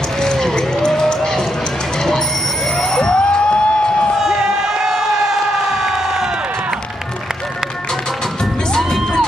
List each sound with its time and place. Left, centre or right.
0.2 s a sound: centre
2.8 s bicycle bell: centre
4.2 s crowd: centre